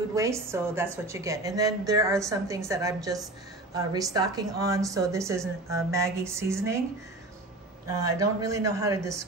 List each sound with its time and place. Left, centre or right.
0.1 s a woman's voice: centre
8.2 s a woman's voice: centre